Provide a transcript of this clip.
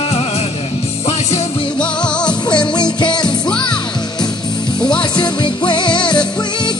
Why should we walk when we can fly? Why should we quit if we